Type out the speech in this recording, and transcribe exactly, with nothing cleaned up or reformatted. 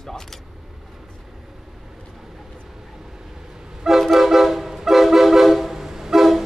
Stop.